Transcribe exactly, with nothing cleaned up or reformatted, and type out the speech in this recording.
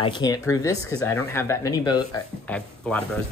I can't prove this because I don't have that many bows. I have a lot of bows.